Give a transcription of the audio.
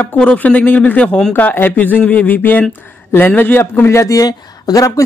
आपको और ऑप्शन देखने के लिए मिलते हैं होम का, app using VPN, language भी आपको मिल जाती है। अगर आपको।